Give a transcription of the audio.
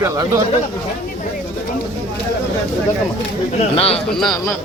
అన్నా అన్నా అన్నా.